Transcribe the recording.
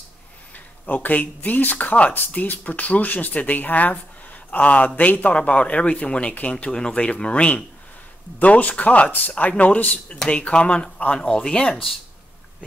Okay, these cuts, these protrusions that they have, they thought about everything when it came to Innovative Marine. Those cuts, I've noticed they come on all the ends.